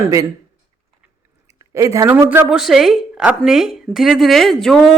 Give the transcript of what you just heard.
আনবেন। এই ধ্যানমুদ্রা বসেই আপনি ধীরে ধীরে জোর।